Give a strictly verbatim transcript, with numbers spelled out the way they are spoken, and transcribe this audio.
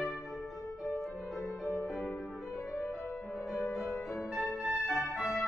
(no speech)